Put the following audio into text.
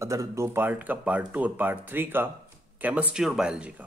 Other दो part का, part 2 और पार्ट 3 का, केमिस्ट्री और बायोलॉजी का।